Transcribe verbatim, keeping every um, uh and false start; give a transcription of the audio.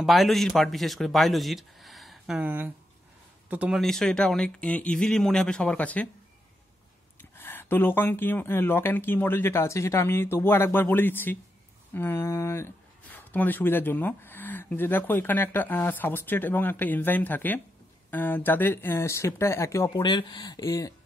বায়োলজির part, বিশেষ করে বায়োলজির। তো তোমরা নিশ্চয়ই এটা অনেক ইজিলি মনে হবে সবার কাছে। তো lock and key lock and key model যেটা আছে, সেটা আমি তবুও আর একবার বলে দিচ্ছি তোমাদের সুবিধার জন্য। যে দেখো, এখানে একটা সাবস্ট্রেট এবং একটা এনজাইম থাকে, যাদের শেপটা একে অপরের।